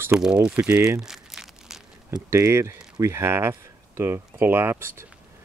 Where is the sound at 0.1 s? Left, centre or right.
Centre.